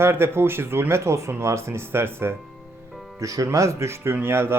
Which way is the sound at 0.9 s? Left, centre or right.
Right.